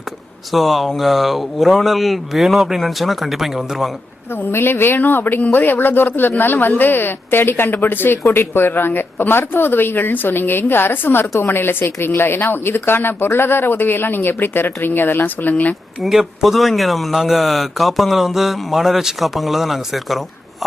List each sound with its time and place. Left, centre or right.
0.5 s speech: centre
4.4 s speech: left
16.0 s speech: centre